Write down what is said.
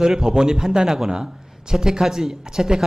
법원이 판단하거나 채택하지